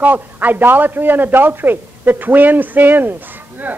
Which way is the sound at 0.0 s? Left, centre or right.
Right.